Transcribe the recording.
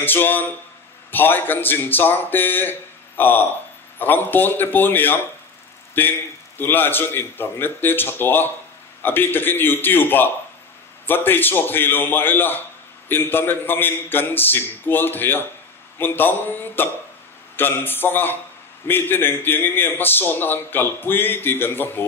Chuan phai kan zin chang te a ram pawn te pawh niang tin tunlai chuan internet te tha tawh a, a bik takin YouTube ah va tei chhuak thei lo mah ila internet hmangin kan zin kual thei a, hmun tam tak kan fang a, mite eng tiangin nge hmasawnna an kalpui tih kan va hmu.